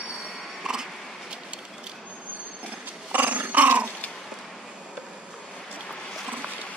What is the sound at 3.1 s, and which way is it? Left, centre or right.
Dog, right.